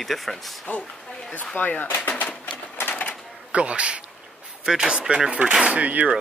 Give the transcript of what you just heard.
Difference. Oh, let's buy a... Gosh, fidget spinner for €2.